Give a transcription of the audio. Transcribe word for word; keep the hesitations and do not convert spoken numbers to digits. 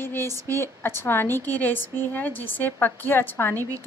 ये रेसिपी अछवानी की रेसिपी है, जिसे पक्की अछवानी भी।